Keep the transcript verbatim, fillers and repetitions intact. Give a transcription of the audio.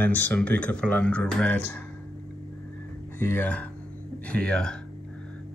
And some Bucephalandra red here, here.